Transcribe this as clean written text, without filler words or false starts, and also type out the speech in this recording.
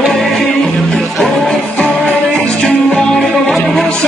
Way. Oh, fun it is to ride in a one-horse.